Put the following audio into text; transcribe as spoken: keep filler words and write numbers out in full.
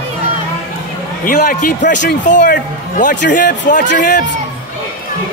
Eli, keep pressuring forward. Watch your hips, watch your hips.